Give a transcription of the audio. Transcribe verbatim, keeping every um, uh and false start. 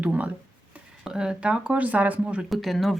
думали. Також зараз можуть бути нові.